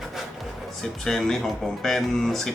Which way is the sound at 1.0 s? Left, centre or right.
Centre.